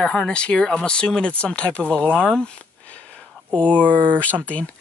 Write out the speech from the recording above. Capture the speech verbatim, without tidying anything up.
Harness here. I'm assuming it's some type of alarm or something.